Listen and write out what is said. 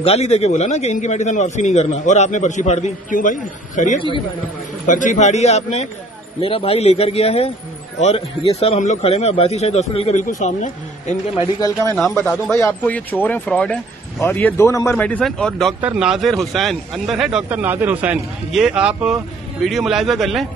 गाली दे के बोला ना कि इनकी मेडिसिन वापसी नहीं करना, और आपने पर्ची फाड़ दी। क्यों भाई, खैरियत? पर्ची फाड़ी है आपने, मेरा भाई लेकर गया है और ये सब हम लोग खड़े हैं अब्बासी शहीद हॉस्पिटल के बिल्कुल सामने। इनके मेडिकल का मैं नाम बता दूं भाई आपको, ये चोर हैं, फ्रॉड है। और ये 2 नंबर मेडिसिन और डॉक्टर नाजिर हुसैन अंदर है, डॉक्टर नाजिर हुसैन, ये आप वीडियो मुलाहिजा कर लें।